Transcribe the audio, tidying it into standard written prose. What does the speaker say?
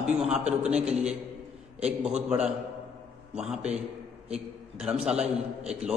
अभी वहाँ पे रुकने के लिए एक बहुत बड़ा वहाँ पे एक धर्मशाला ही एक लॉज।